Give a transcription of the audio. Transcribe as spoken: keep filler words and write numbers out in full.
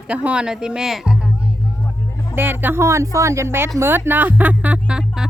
ก็ฮ้อนนะติแม่ แดดก็ฮ้อนฟ้อนจนแบดเมิดเนาะ